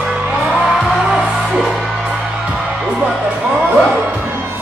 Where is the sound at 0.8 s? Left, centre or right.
Centre.